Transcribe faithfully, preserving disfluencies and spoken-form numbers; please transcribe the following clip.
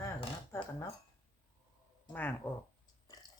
ก็มาพากันมา ม้างออก